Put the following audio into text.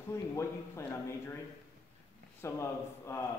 Including what you plan on majoring, some of